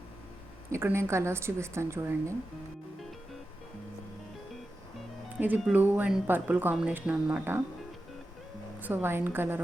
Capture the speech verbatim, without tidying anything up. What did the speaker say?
ఇక్కడ నేను కలర్స్ చూపిస్తాను చూడండి. ఇది blue and purple combination అనమాట. So wine colour.